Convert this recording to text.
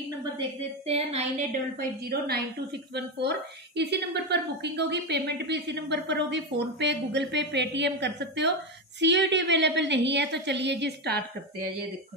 Number देख लेते हैं 9855092614। इसी नंबर पर बुकिंग होगी, पेमेंट भी इसी नंबर पर होगी। फोन पे, गूगल पे, पेटीएम कर सकते हो। COD available नहीं है। तो चलिए जी स्टार्ट करते हैं। ये देखो।